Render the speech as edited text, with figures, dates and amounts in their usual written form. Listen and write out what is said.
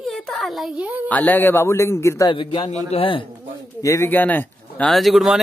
ये तो अलग ही है। अलग है बाबू, लेकिन गिरता है। विज्ञान यही तो है, ये विज्ञान है। नाना जी गुड मॉर्निंग।